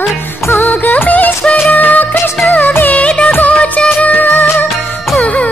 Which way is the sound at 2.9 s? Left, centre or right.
Left.